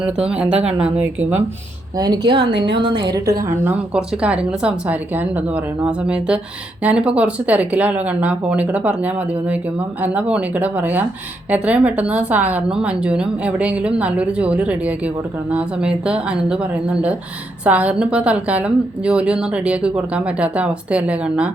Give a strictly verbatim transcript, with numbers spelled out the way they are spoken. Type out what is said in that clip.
അടുത്തും എന്താ കണ്ണാന്ന് ചോദിക്കുമ്പം എനിക്ക് നിന്നെ ഒന്ന് നേരിട്ട് കാണണം, കുറച്ച് കാര്യങ്ങൾ സംസാരിക്കാനുണ്ടെന്ന് പറയണു. ആ സമയത്ത് ഞാനിപ്പോൾ കുറച്ച് തിരക്കിലാലോ കണ്ണാ, ഫോണിൽ കൂടെ പറഞ്ഞാൽ മതിയെന്ന് ചോദിക്കുമ്പം എന്നാൽ ഫോണിൽ കൂടെ പറയാം, എത്രയും പെട്ടെന്ന് സാഗറിനും മഞ്ജുവിനും എവിടെയെങ്കിലും നല്ലൊരു ജോലി റെഡിയാക്കി കൊടുക്കണം. ആ സമയത്ത് അനന്ത് പറയുന്നുണ്ട്, സാഗറിനിപ്പോൾ തൽക്കാലം ജോലിയൊന്നും റെഡിയാക്കി കൊടുക്കാൻ പറ്റാത്ത അവസ്ഥയല്ലേ കണ്ണാ.